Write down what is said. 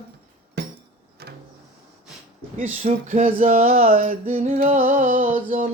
কি সুখে যায় দিন রজনী।